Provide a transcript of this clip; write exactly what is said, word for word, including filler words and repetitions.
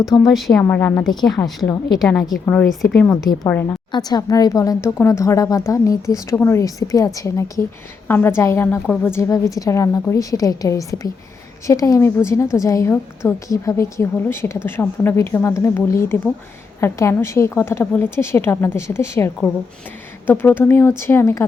প্রথমবার সে আমার রান্না দেখে হাসলো, এটা নাকি কোনো রেসিপির মধ্যেই পড়ে না। আচ্ছা আপনারাই বলেন তো, কোনো ধরা বাঁধা নির্দিষ্ট কোনো রেসিপি আছে নাকি আমরা যাই রান্না করব, যেভাবে যেটা রান্না করি সেটা একটা রেসিপি? সেটাই আমি বুঝি না। তো যাই হোক, তো কীভাবে কি হলো সেটা তো সম্পূর্ণ ভিডিওর মাধ্যমে বলেই দেবো, আর কেন সে এই কথাটা বলেছে সেটা আপনাদের সাথে শেয়ার করব। তো প্রথমেই হচ্ছে আমি।